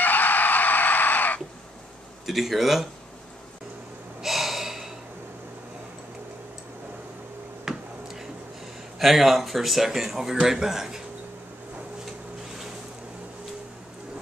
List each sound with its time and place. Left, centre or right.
0.0 s screaming: left
2.2 s speech: centre
4.2 s gasp: centre
7.6 s a sound: centre
9.0 s speech: centre